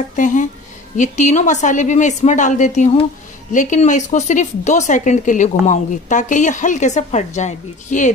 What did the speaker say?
सकते हैं। ये तीनों मसाले भी मैं इसमें डाल देती हूँ, लेकिन मैं इसको सिर्फ 2 सेकंड के लिए घुमाऊंगी ताकि ये हल्के से फट जाए बीच। ये।